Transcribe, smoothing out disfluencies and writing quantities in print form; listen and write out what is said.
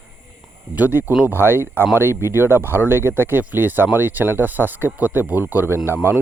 যদি কোনো ভাই আমার এই ভিডিওটা ভালো লেগে থাকে, প্লিজ আমার এই চ্যানেলটা সাবস্ক্রাইব করতে ভুল করবেন না। মানুষ।